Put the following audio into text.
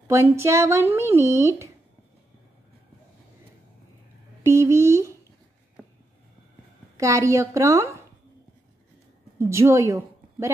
55 minute TV કાર્યક્રમ જોયો. બરાબર.